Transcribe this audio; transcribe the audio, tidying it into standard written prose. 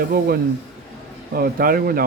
내복은 달고.